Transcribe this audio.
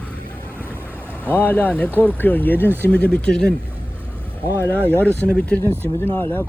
Hala ne korkuyorsun? Yedin simidi bitirdin. Hala yarısını bitirdin simidin, hala.